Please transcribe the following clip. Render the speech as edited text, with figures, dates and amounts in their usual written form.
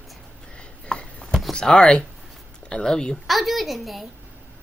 Sorry. I love you. I'll do it in day.